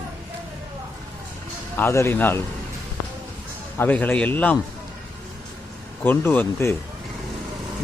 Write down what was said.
ஆதலினால் அவைகளை எல்லாம் கொண்டு வந்து.